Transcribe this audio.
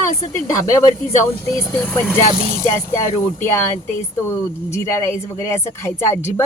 असं ते ढाब्यावरती जाऊन तेच ते पंजाबी, त्याच त्या रोट्या, तेच तो जिरा राईस वगैरे असं खायचा अजिबात.